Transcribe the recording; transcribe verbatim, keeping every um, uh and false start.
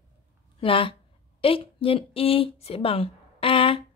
Là x nhân y sẽ bằng a.